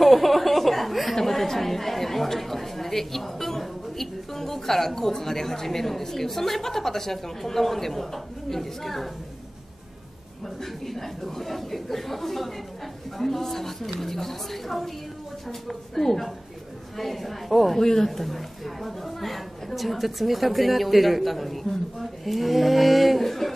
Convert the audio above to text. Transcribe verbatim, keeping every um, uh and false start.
パタパタ中で。でもうちょっとですね。で、いっぷん、いっぷんごから効果が出始めるんですけど、そんなにパタパタしなくてもこんなもんでもいいんですけど、触ってみてください。おお、お湯だったの。ちゃんと冷たくなってる。うん。へえ。